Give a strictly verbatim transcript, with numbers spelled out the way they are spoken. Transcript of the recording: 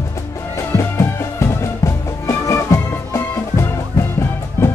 (no speech)